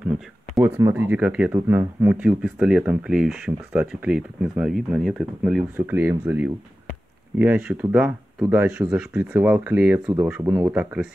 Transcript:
Вот смотрите, как я тут намутил пистолетом клеющим. Кстати, клей тут, не знаю, видно, нет, я тут налил, все клеем залил. Я еще туда еще зашприцевал клей отсюда, чтобы оно вот так красиво.